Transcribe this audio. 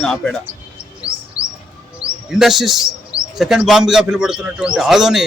ఆపాడా? Industries second బాంబుగా పిలువబడుతున్నటువంటి Adoni.